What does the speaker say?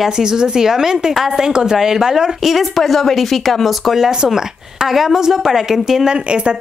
Así sucesivamente, hasta encontrar el valor y después lo verificamos con la suma. Hagámoslo para que entiendan esta